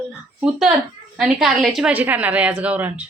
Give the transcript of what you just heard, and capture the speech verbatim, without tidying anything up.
उतर. आणि कारल्याची भाजी खाणार आहे आज गौरांश.